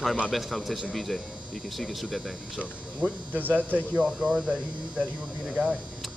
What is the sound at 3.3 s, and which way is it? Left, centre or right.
Speech, right.